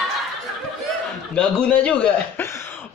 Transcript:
Nggak guna juga.